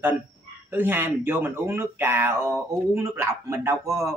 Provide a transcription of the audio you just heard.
Thứ hai mình vô mình uống nước trà, uống nước lọc, mình đâu có.